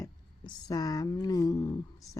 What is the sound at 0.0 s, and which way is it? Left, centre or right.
Speech, centre.